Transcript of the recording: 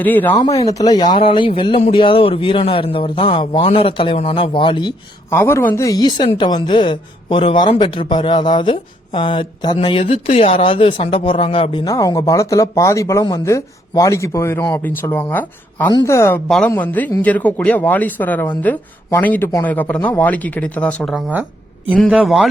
சரி, ராமாயணத்துல யாராலையும் வெல்ல முடியாத ஒரு வீரனா இருந்தவர் தான் வானர தலைவனான வாலி. அவர் வந்து ஈசன்ட்ட வந்து ஒரு வரம் பெற்றிருப்பாரு. அதாவது தன்னை எதிர்த்து யாராவது சண்டை போடுறாங்க அப்படின்னா அவங்க பலத்துல பாதி பலம் வந்து வாலிக்கு போயிடும் அப்படின்னு சொல்லுவாங்க. அந்த பலம் வந்து இங்க இருக்கக்கூடிய வாலீஸ்வரரை வந்து வணங்கிட்டு போனதுக்கு அப்புறம் தான் வாலிக்கு கிடைத்ததா சொல்றாங்க. இந்த வாலி.